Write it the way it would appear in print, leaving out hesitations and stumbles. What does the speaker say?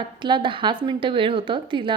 7ला 10च मिनटं वेळ होतं तिला.